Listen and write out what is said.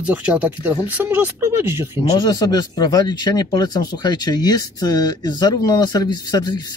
Chciał taki telefon, to sobie może sprowadzić od Chińczyków. Może sobie sprowadzić, ja nie polecam, słuchajcie, jest zarówno w